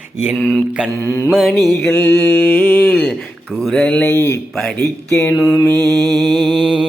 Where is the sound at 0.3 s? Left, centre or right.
Centre.